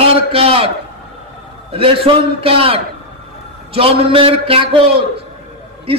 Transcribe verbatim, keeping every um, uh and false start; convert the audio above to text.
Aadhaar card, ration card, জন্মের কাগজ।